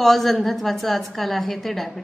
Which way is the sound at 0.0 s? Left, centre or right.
Centre.